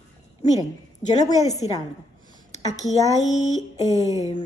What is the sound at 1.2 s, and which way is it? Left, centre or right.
Speech, centre.